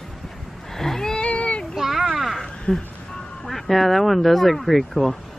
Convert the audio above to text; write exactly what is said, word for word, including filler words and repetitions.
Yeah, that one does look pretty cool.